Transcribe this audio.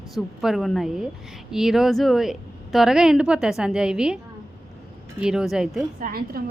సూపర్గా ఉన్నాయి. ఈరోజు త్వరగా ఎండిపోతాయి సంధ్య ఇవి. ఈరోజు అయితే సాయంత్రం.